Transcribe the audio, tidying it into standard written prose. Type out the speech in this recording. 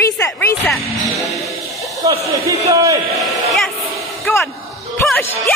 Reset, reset. Go on, Stu, keep going. Yes, go on. Push,